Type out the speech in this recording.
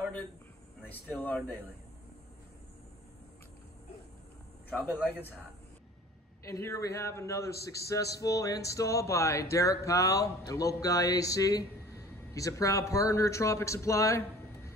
Started, and they still are daily. Trop it like it's hot. And here we have another successful install by Derek Powell and Local Guy AC. He's a proud partner of Tropic Supply.